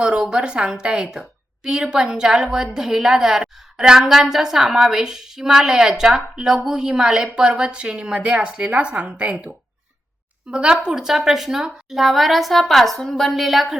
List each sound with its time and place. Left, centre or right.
0.0 s a woman's voice: centre
10.5 s a woman's voice: centre